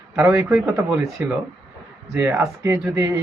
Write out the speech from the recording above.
তারাও একই কথা বলেছিল যে আজকে যদি এই